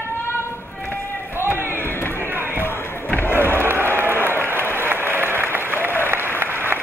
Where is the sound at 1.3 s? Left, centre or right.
Right.